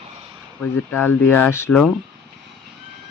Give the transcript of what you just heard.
ওই যে টাল দিয়ে আসলো।